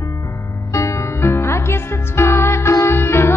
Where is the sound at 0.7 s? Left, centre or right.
Left.